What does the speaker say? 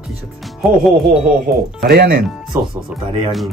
T シャツ。ほうほうほうほうほう。誰やねん。そうそうそう、誰やねん。